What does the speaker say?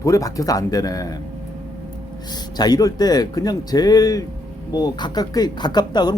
돌에 박혀서 안 되네. 자, 이럴 때 그냥 제일 뭐 가깝다 그러면.